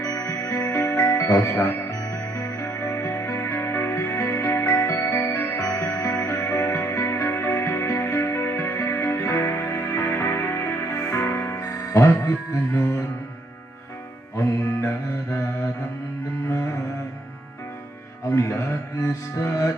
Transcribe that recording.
Ikaw siya. Bakit ganon ang nararamdaman? Ang lagi sa